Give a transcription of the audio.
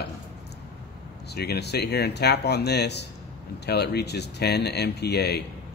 So you're going to sit here and tap on this until it reaches 10 MPa.